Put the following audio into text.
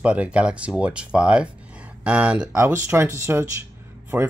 By the Galaxy Watch 5, and I was trying to search for